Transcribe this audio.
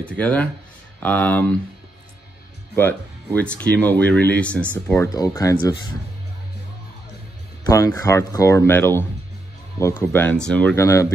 Together. But with Cxema, we release and support all kinds of punk, hardcore, metal, local bands, and we're gonna be